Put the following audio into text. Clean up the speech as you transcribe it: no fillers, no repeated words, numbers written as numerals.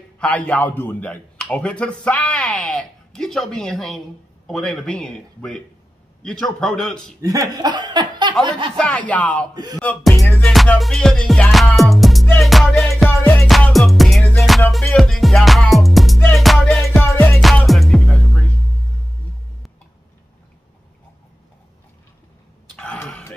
How y'all doing today? Over here to the side. Get your bean, honey. Oh, it ain't a bean, but get your production. Over to the side, y'all. The beans in the building, y'all. There you go, there you go, there you go. The beans in the building, y'all. There you go, there you go, there you go. Let's see if you nice and fresh.